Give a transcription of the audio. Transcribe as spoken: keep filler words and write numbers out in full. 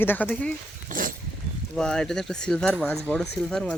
দেখো দেখি। বা এটা তো একটা সিলভার মাছ, বড় সিলভার মাছ।